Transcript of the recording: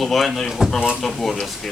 Впливає на його права та обов'язки.